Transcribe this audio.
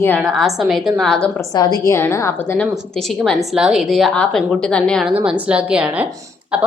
ആ സമയത്ത് നാഗം പ്രസാദിക്കുകയാണ്. അപ്പോൾ തന്നെ മുത്തശ്ശിക്ക് മനസ്സിലാകും ഇത് ആ പെൺകുട്ടി തന്നെയാണെന്ന് മനസ്സിലാക്കുകയാണ്. അപ്പോൾ.